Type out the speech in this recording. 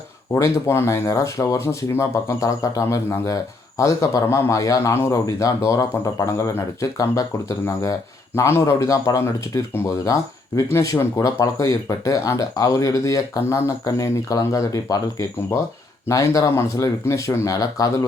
உடைந்து போன நயன்தாரா சில வருஷம் சினிமா பக்கம் தலை காட்டாமல் இருந்தாங்க. அதுக்கப்புறமா மாயா, நானும் ரவுடி தான், டோரா போன்ற படங்களை நடித்து கம்பேக் கொடுத்துருந்தாங்க. நானும் ரவுடி தான் படம் நடிச்சுட்டு இருக்கும்போது தான் விக்னேஷ் சிவன் கூட பழக்கம் ஏற்பட்டு அண்ட் அவர் எழுதிய கண்ணான கண்ணே நீ கலங்காதடி பாடல் கேட்கும்போது நயன்தாரா மனசில் விக்னேஷ் சிவன் மேலே காதல்.